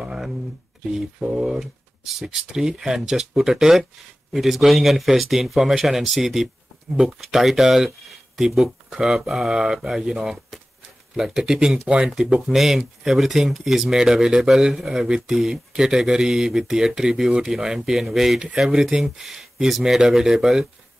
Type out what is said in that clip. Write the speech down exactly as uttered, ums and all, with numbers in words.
One three four six three, and just put a tab. It is going and fetch the information and see the book title, the book, uh, uh, uh, you know, like the tipping point, the book name, everything is made available uh, with the category, with the attribute, you know, M P N weight, everything is made available.